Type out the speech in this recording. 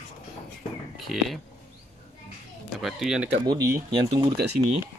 Okey. Lepas tu yang dekat body, yang tunggu dekat sini.